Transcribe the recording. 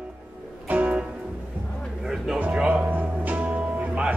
There's no joy in my